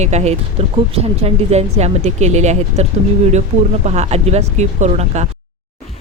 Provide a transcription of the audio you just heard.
एक आहेत. तर खूप छान छान डिझाईन्स यामध्ये केलेले आहेत. तर तुम्ही व्हिडिओ पूर्ण पहा, अजिबात स्किप करू नका.